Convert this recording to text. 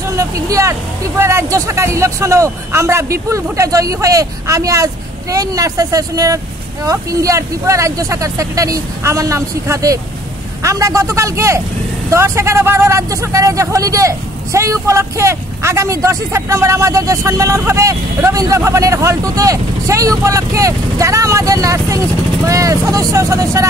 Of ইন্ডিয়ার ত্রিপুরা রাজ্য শাখার ইলেকশনেও আমরা বিপুল ভোটে জয়ী হয়ে আমি আজ ট্রেন নার্স অ্যাসোসিয়েশনের অফ ইন্ডিয়ার ত্রিপুরা রাজ্য শাখার সেক্রেটারি, আমার নাম শিখা দেব। আমরা গতকালকে 10, 11, 12 রাজ্য সরকারের যে হলিডে, সেই উপলক্ষে আগামী 10ই সেপ্টেম্বর আমাদের যে সম্মেলন হবে রবীন্দ্র ভবনের হল 2-তে, সেই উপলক্ষে যারা আমাদের নার্সিং সদস্যরা।